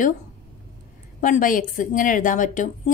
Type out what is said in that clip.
1 by x ഇങ്ങനെ എഴുതാൻ പറ്റും.